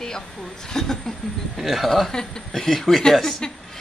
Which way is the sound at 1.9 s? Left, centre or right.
Centre.